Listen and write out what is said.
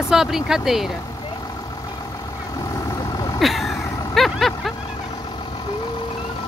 Só a brincadeira.